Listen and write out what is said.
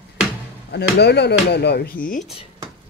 On a low, low, low, low, low heat.